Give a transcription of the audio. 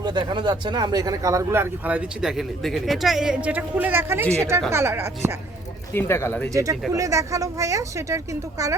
দেখানো যাচ্ছে না, আমরা এখানে কালারগুলো আর কি ফালাই দিচ্ছি, দেখে দেখে নিন। এটা যেটা খুলে দেখালেন সেটার কালার। আচ্ছা, তিনটা কালার, এই যে যেটা খুলে দেখালো ভাইয়া সেটার কিন্তু কালার।